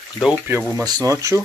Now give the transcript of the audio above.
Da upije ovu masnoću.